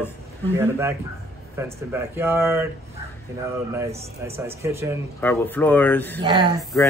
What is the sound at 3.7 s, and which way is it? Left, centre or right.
Speech, centre.